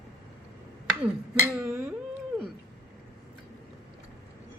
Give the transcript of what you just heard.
อื้อหือ